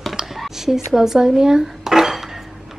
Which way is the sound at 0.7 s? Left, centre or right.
Centre.